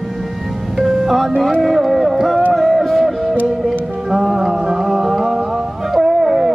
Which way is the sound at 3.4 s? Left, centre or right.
Centre.